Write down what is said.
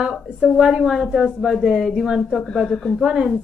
So what do you want to tell us about do you want to talk about the components?